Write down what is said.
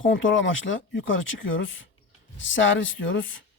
Kontrol amaçlı yukarı çıkıyoruz. Servis diyoruz.